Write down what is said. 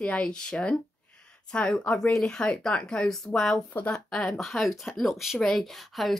So I really hope that goes well for the luxury hotel.